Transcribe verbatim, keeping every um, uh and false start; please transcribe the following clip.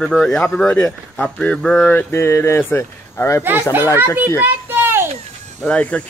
Happy birthday, happy birthday, happy birthday, they say. All right, Portia, I like a cake. Birthday. I like a